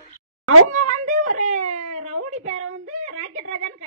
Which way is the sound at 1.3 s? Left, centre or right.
Right.